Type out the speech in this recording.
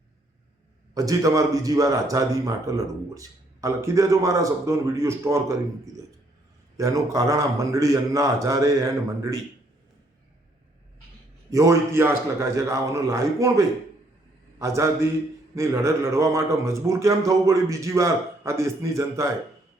હજી તમારે બીજી વાર આઝાદી માટે લડવું પડશે. આ લખી દેજો, મારા શબ્દોનો વિડીયો સ્ટોર કરી મૂકી દેજો. એનું કારણ આ મંડળી, અન્ના હજારે એન્ડ મંડળી. એવો ઇતિહાસ લખાય છે કે આ લાવ્યું કોણ ભાઈ? આઝાદીની લડત લડવા માટે મજબૂર કેમ થવું પડ્યું બીજી વાર આ દેશની જનતાએ?